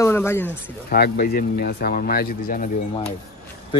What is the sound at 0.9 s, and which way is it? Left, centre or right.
Speech, left.